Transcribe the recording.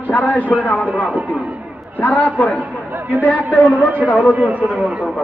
সারা রাত শুনেন, আমাদের কোনো আপত্তি নেই, সারা রাত করেন, কিন্তু একটাই অনুরোধ, সেটা হলো যে।